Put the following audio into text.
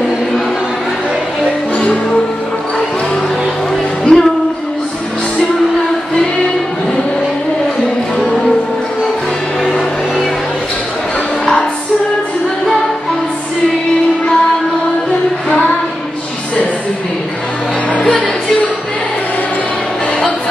No, there's still nothing there. I turn to the left, I see my mother crying. She says to me, couldn't you have been?